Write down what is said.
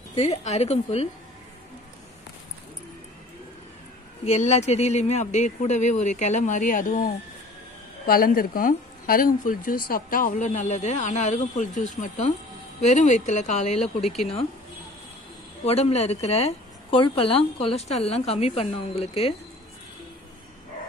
இது அருகம்புல். எல்லா செடியிலையுமே அப்படியே கூடவே ஒரு கிளை மாதிரி அதுவும் வளர்ந்துருக்கும். அருகம்புல் ஜூஸ் சாப்பிட்டா அவ்வளோ நல்லது. ஆனால் அருகம்புல் ஜூஸ் மட்டும் வெறும் வயிற்றுல காலையில் குடிக்கணும். உடம்புல இருக்கிற கொழுப்பெல்லாம் கொலஸ்ட்ரால்லாம் கம்மி பண்ணும் உங்களுக்கு.